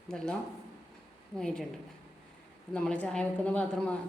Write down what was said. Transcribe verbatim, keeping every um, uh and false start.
ഇതെല്ലാം ആയിട്ടുണ്ട്. നമ്മൾ ചായ വെക്കുന്ന പാത്രം.